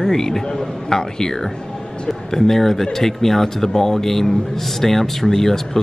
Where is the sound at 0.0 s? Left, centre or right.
Centre.